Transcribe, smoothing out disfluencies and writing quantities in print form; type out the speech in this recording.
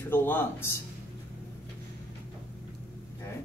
To the lungs. Okay.